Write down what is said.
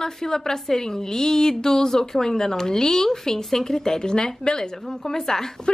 Na fila pra serem lidos, ou que eu ainda não li, enfim, sem critérios, né? Beleza, vamos começar. O